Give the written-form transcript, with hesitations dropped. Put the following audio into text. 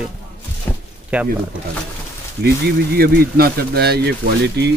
क्या ये दुपट्टा लीजी बीजी अभी इतना चल रहा है, ये क्वालिटी।